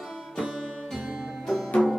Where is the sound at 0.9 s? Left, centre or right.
Centre.